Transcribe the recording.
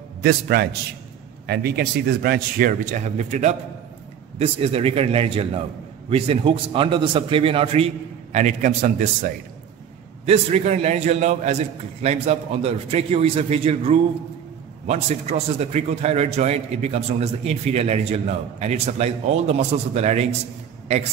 This branch, and we can see this branch here, which I have lifted up. This is the recurrent laryngeal nerve, which then hooks under the subclavian artery and it comes on this side. This recurrent laryngeal nerve, as it climbs up on the tracheoesophageal groove, once it crosses the cricothyroid joint, it becomes known as the inferior laryngeal nerve, and it supplies all the muscles of the larynx except